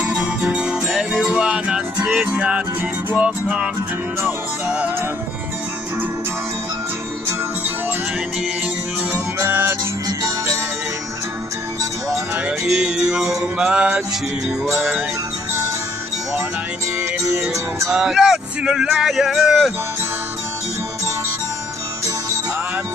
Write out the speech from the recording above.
Everyone I speak, I keep walking over. What I need too much is pain. What I need too much away. What I need is not in a liar. I'm